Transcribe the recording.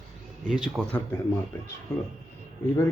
এই হচ্ছে কথার মারপ্যাচ হলো। এইবারে।